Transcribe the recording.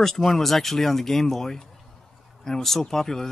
First one was actually on the Game Boy, and it was so popular.